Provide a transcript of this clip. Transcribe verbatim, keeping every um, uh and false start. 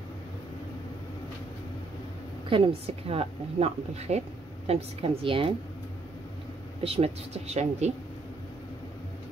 كنمسكها هنا بالخيط، كنمسكها مزيان باش ما تفتحش عندي.